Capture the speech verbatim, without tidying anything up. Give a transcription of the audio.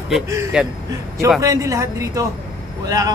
Okay, yan. So friendly lahat dito. Wala kang